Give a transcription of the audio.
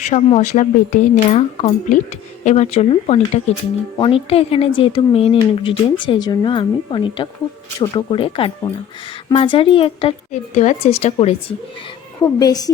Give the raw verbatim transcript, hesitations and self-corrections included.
সব মশলা বেটে নেওয়া কমপ্লিট। এবার চলুন পনিরটা কেটে নিই। পনিরটা এখানে যেহেতু মেন ইনগ্রিডিয়েন্ট, সেই জন্য আমি পনিরটা খুব ছোট করে কাটবো না, মাঝারি একটা শেপ দেওয়ার চেষ্টা করেছি। খুব বেশি।